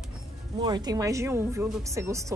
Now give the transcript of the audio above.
Amor, tem mais de um, viu, do que você gostou.